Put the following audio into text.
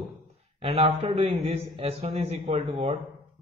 And after doing this, S1 is equal to what?